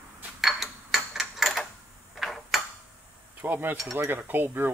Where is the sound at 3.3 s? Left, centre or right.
Right.